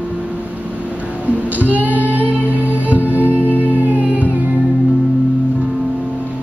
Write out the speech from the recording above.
Again.